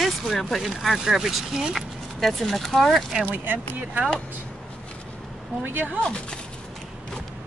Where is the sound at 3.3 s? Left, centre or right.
Right.